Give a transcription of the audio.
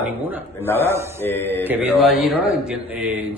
Ninguna. Nada. Que viendo a Girona,